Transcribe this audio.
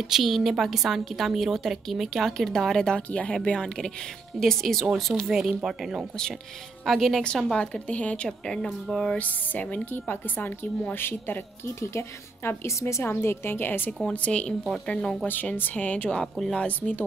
चीन ने पाकिस्तान की तामीर और तरक्की में क्या किरदार अदा किया है, बयान करें। This is also very important long question। आगे नेक्स्ट हम बात करते हैं चैप्टर नंबर 7 की, पाकिस्तान की मुआशी तरक्की, ठीक है। अब इसमें से हम देखते हैं कि ऐसे कौन से important long questions हैं जो आपको लाजमी तौर।